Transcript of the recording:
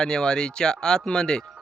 जानेवारीच्या आतमध्ये.